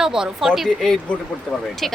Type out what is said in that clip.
বড়, 48 বোর্ডে পড়তে পারবে এটা। ঠিক।